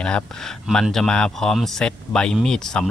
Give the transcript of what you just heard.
นะครับ มันจะมาพร้อมเซตใบมีดสำ